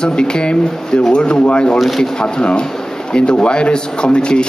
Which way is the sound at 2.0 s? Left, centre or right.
Left.